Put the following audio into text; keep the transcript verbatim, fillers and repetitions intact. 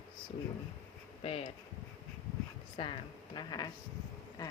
ศูนย์ แปด สาม นะคะ